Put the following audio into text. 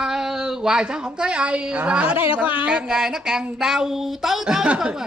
Hoài sao không thấy ai ra. Ở đây đâu có ai. Càng ngày nó càng đau tới tới không à.